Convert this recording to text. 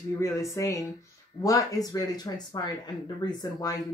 Be really saying what is really transpiring and the reason why you